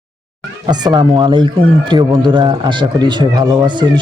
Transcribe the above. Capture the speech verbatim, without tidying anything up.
আসসালামু আলাইকুম প্রিয় বন্ধুরা, আশা করি সবাই ভালো আছেন।